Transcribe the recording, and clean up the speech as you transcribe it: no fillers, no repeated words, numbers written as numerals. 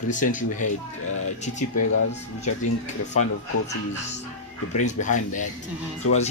Recently we had TT Burgers, which I think the Fund of Coffee is the brains behind that. So I was